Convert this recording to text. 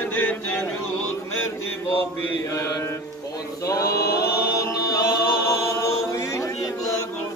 Свидетелю смерти вопием, Осанна во вышних.